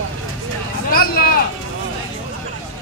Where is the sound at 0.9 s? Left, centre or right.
Left.